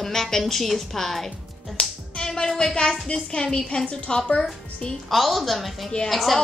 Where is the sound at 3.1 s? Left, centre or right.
Centre.